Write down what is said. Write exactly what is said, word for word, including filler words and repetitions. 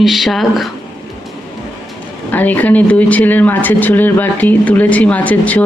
শাক। আর এখানে দুই ছেলের মাছের ঝোলের বাটি তুলেছি, মাছের ঝোল।